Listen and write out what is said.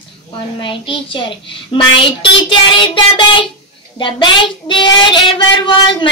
On my teacher. My teacher is the best, the best there ever was.